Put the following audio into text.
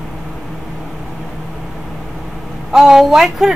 Oh, I could have